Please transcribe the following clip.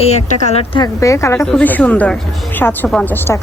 এই একটা কালার থাকবে, কালারটা খুবই সুন্দর, 750 টাকা।